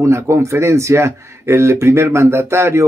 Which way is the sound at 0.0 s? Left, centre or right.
Right.